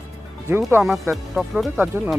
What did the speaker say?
যেহেতু আমার flat top ফ্লোরে, তার জন্য।